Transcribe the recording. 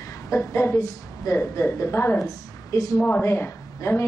But that is the balance is more there. I mean.